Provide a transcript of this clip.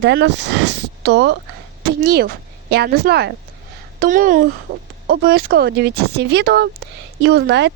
На 100 днів. Я не знаю. Тому обов'язково дивіться ці відео і узнаєте.